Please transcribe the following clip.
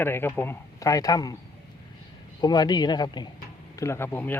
ได้ครับผมถ่ายถ้ำ ผมว่าดีนะครับนี่คือละครับผม